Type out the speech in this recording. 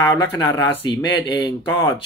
าวลัคนาราศีเมษเองก็